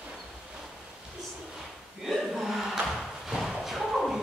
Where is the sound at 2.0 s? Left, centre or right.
Centre.